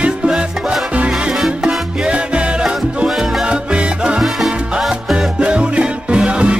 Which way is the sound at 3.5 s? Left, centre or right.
Centre.